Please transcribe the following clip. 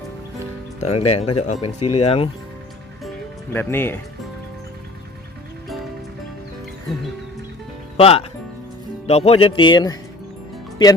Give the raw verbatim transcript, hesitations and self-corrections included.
ตอนแดงๆก็จะออกเป็นสีเหลือง แบบนี้ ว่า ดอกโพธิ์จะตีน เปลี่ยน